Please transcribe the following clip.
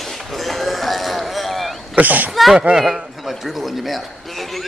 I dribble in your mouth.